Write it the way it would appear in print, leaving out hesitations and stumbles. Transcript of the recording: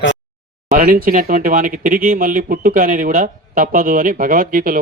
మరణించినటువంటి వానికి తిరిగి మళ్ళీ పుట్టుక అనేది కూడా తప్పదు అని భగవద్గీతలో.